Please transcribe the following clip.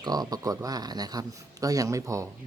ก็ปรากฏว่านะครับก็ยังไม่พอ